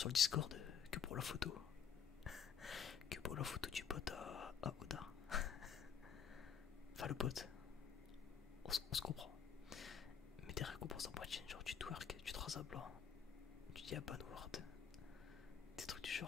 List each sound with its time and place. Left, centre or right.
0.0 s speech: left
3.1 s whispering: left
7.0 s speech: left
8.6 s whispering: left
13.7 s speech: left
15.8 s whispering: left